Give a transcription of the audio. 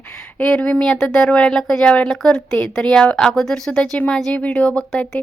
एरवी मी आता दरवेळेला ज्या वेळेला करते, तर या अगोदरसुद्धा जे माझे व्हिडिओ बघताय ते.